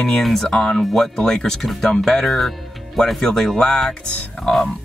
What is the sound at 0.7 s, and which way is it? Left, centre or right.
Speech, centre.